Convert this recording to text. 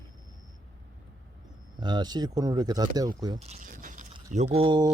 실리콘으로 이렇게 다 떼었고요. 요거.